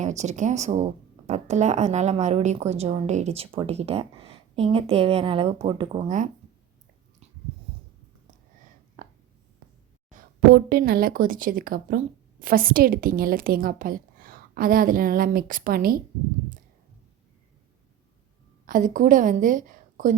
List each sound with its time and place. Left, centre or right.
0.0 s a woman's voice: right
9.0 s whispering: right
10.1 s a sound: right
10.5 s a woman's voice: right
18.6 s a woman's voice: right